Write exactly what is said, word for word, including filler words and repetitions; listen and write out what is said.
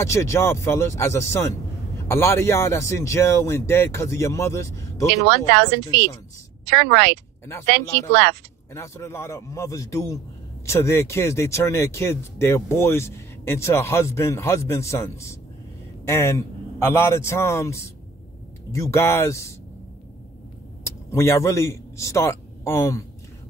Your job, fellas, as a son. A lot of y'all that's in jail and dead because of your mothers. In one thousand feet, sons. Turn right, then keep of, left. And that's what a lot of mothers do to their kids. They turn their kids, their boys, into husband, husband sons. And a lot of times, you guys, when y'all really start um.